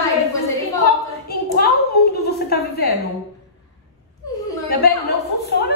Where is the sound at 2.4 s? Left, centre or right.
Left.